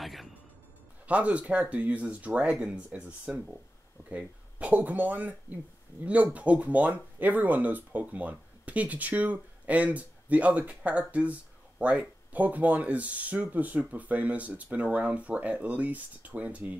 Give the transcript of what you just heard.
Hanzo's character uses dragons as a symbol, okay? Pokémon, you know Pokémon. Everyone knows Pokémon. Pikachu and the other characters, right? Pokémon is super, super famous. It's been around for at least 20